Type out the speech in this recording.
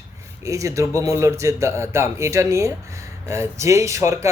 এই যে দ্রব্যমূল্যের যে দাম, এটা নিয়ে যেই সরকার।